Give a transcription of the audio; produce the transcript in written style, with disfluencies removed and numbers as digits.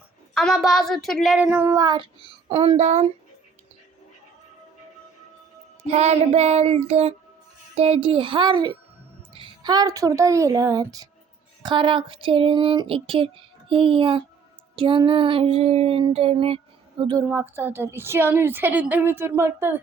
Ama bazı türlerinin var. Ondan her belde dedi her turda değil, evet. Karakterinin iki yanı üzerinde mi durmaktadır? İki yanı üzerinde mi durmaktadır?